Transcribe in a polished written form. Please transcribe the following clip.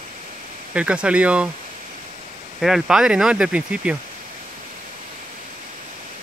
El que ha salido era el padre, ¿no? El del principio.